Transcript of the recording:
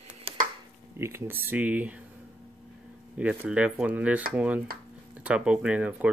You can see you got the left one and this one, the top opening, and of course.